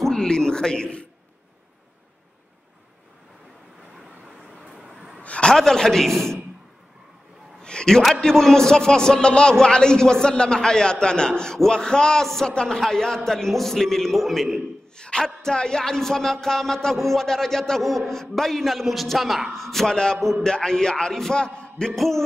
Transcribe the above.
Kullin khair. Hadha alhadith yuadibu almustafa sallallahu alayhi wasallam hayatana wa khasatan hayata almuslimi almu'min hatta ya'rifa maqamatahu wa darajatahu baina almujtama, fala budda an ya'rifa biquwwa.